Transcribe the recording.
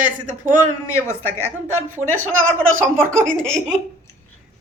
তো ফোন নিয়ে বসে থাকে। এখন তো আর ফোনের সঙ্গে আমার কোনো সম্পর্কই নেই।